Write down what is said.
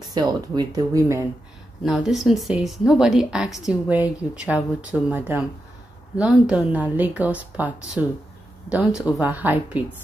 Excelled with the women. Now this one says, nobody asked you where you traveled to, madam. London na Lagos part 2. Don't overhype it.